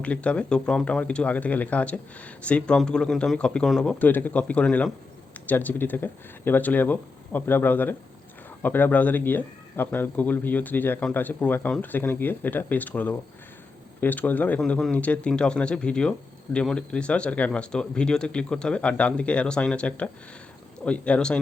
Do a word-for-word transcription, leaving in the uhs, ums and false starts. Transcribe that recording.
লিখতে হবে। তো প্রম্পট আমার কিছু আগে থেকে লেখা আছে, সেই প্রম্পটগুলো কিন্তু আমি কপি করে নেবো। তো এটাকে কপি করে নিলাম চ্যাট জিপিটি থেকে। এবার চলে যাবো অপেরা ব্রাউজারে। অপেরা ব্রাউজারে গিয়ে আপনার গুগল ভিও থ্রি যে অ্যাকাউন্ট আছে, প্রো অ্যাকাউন্ট, সেখানে গিয়ে এটা পেস্ট করে দেবো। পেস্ট করে দিলাম। এখন দেখুন নিচে তিনটে অপশান আছে, video, demo, research আর ক্যানভাস। তো ভিডিওতে ক্লিক করতে হবে, আর ডান দিকে অ্যারো সাইন আছে একটা, ওই অ্যারো সাইন।